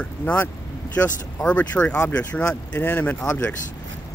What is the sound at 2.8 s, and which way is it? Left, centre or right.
Speech, left.